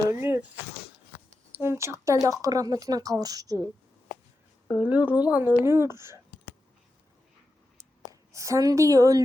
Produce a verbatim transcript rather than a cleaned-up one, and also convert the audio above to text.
Ölür. Oğlum çok geldi, hakkı rahmetine kavuştu. Ölür ulan ölür. Sen diye öl.